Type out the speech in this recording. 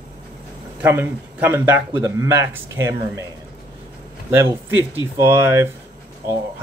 Coming back with a max cameraman. Level 55.